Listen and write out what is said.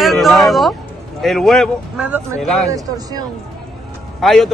Todo. El huevo se daña. Distorsión. Hay otro.